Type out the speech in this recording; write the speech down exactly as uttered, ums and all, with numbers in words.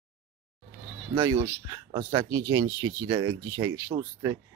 No już ostatni dzień świecidełek, dzisiaj szósty.